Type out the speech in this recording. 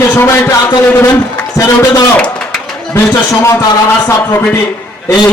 সবাই একটা হাততালি দেবেন। স্যার, উঠে দাঁড়াও। মিস্টার সুমন তার রানার্স আপ ট্রফিটি এই।